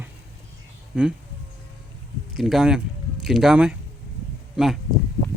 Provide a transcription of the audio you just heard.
หืม กินข้าวยัง กินข้าวไหม มา